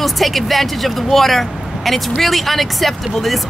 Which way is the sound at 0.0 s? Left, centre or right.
Centre.